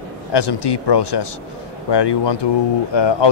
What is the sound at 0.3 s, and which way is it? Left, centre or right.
Speech, left.